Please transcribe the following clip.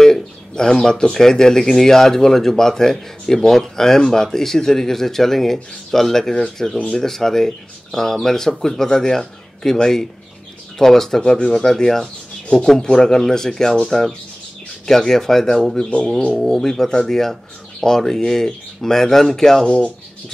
अहम बात तो कह दिया, लेकिन ये आज वाला जो बात है ये बहुत अहम बात है। इसी तरीके से चलेंगे तो अल्लाह के तरफ से तो उम्मीद है सारे मैंने सब कुछ बता दिया कि भाई तौबा इस्तिग़फ़ार भी बता दिया, हुक्म पूरा करने से क्या होता है, क्या क्या फ़ायदा वो भी बता दिया, और ये मैदान क्या हो।